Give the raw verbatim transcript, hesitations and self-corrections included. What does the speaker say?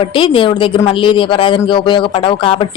దేవుడి దగ్గర మళ్ళీ దీపారాధనకి ఉపయోగపడవు కాబట్టి.